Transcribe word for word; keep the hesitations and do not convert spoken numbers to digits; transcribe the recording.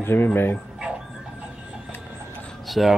Jimmy Main. So.